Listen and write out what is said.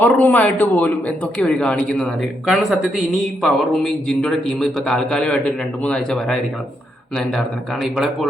Power റൂമായിട്ട് പോലും എന്തൊക്കെയാണ് അവർ കാണിക്കുന്നത് അറിയാം. കാരണം സത്യത്തിൽ ഇനി ഈ പവർ റൂമിൽ ജിന്റോയുടെ ടീം ഇപ്പോൾ താൽക്കാലികമായിട്ട് ഒരു 2-3 ആഴ്ച വരാതിരിക്കണം എന്ന് എന്റെ അർത്ഥം. കാരണം ഇവളെ.